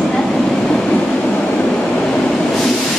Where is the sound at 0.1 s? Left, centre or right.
Centre.